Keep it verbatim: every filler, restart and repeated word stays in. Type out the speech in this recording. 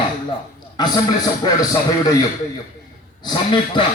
Assemblies of God സഭയുടെയും സംയുക്ത.